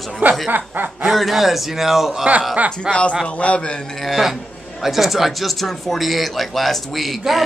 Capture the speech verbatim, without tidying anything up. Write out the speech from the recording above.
I mean, well, here, here it is, you know, uh, two thousand eleven, and I just I just turned forty-eight like last week.